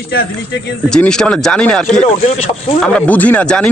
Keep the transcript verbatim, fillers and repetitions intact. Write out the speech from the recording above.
জিনিসটা মানে জানি না আর কি, আমরা বুঝি না, জানি।